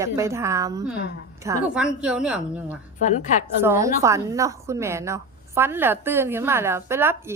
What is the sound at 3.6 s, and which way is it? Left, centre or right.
A woman's voice, centre.